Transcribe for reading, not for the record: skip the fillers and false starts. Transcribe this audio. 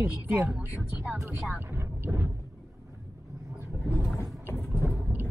驶在无数据道路上。